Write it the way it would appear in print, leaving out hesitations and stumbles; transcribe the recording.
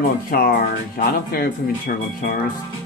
Turbocharged. I don't care if it can be turbocharged.